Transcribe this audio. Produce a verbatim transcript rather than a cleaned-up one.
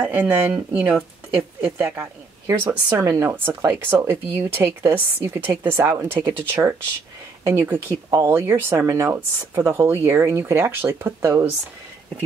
And then, you know, if, if, if that got, here's what sermon notes look like. So if you take this, you could take this out and take it to church, and you could keep all your sermon notes for the whole year, and you could actually put those, if you